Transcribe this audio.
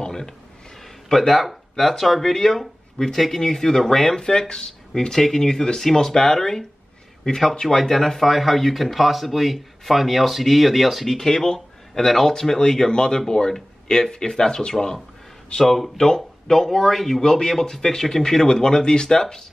Component. But that's our video. We've taken you through the RAM fix. We've taken you through the CMOS battery. We've helped you identify how you can possibly find the LCD or the LCD cable, and then ultimately your motherboard if that's what's wrong. So don't worry, you will be able to fix your computer with one of these steps.